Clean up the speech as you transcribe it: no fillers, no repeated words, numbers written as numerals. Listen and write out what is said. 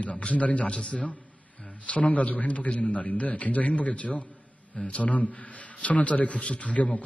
무슨 날인지 아셨어요? 1,000원 가지고 행복해지는 날인데 굉장히 행복했죠. 저는 1,000원짜리 국수 2개 먹고.